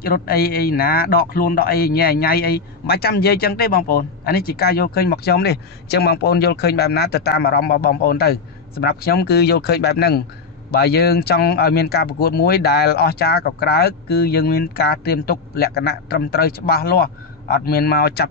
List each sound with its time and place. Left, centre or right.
0.0 s a man's voice: left